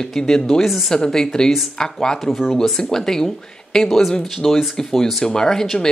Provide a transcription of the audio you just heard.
Aqui de 2,73 a 4,51 em 2022, que foi o seu maior rendimento.